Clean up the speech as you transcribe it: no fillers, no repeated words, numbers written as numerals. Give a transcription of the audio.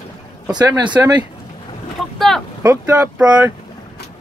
What's happening, Sammy? Hooked up. Hooked up, bro.